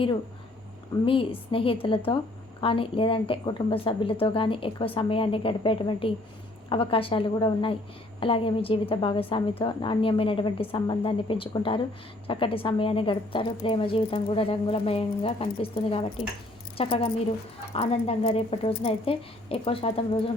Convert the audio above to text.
మీరు మీ స్నేహితులతో కానీ లేదంటే కుటుంబ సభ్యులతో కానీ ఎక్కువ సమయాన్ని గడిపేటువంటి అవకాశాలు కూడా ఉన్నాయి. అలాగే మీ జీవిత భాగస్వామితో నాణ్యమైనటువంటి సంబంధాన్ని పెంచుకుంటారు. చక్కటి సమయాన్ని గడుపుతారు. ప్రేమ జీవితం కూడా రంగులమయంగా కనిపిస్తుంది. కాబట్టి చక్కగా మీరు ఆనందంగా రేపటి రోజున అయితే ఎక్కువ శాతం రోజును.